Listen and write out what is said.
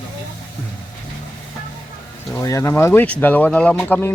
So yan na mga guwiks, dalawa na lamang kami.